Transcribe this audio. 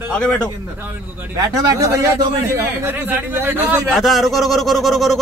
आगे बैठो। बैठो बैठो भैया, 2 मिनट। अच्छा रुको रुको रुको रुको रुको रुको।